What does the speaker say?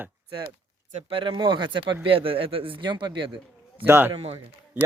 Це перемога, це победа. Это з Днем Победы. З Днем перемоги.